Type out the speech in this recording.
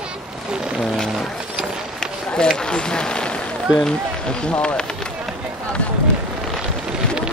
Okay, who's next? Finn, I think. Call it.